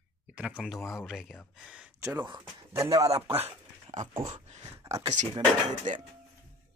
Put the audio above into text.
इतना कम धुआं रह गया अब। चलो धन्यवाद आपका, आपको आपके सीट में बैठा देते हैं।